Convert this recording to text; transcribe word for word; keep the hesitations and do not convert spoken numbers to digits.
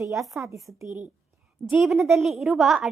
ಜಯ ಸಾಧಿಸುತ್ತೀರಿ. ಜೀವನದಲ್ಲಿ ಇರುವ.